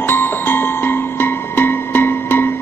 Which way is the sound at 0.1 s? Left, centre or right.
Left.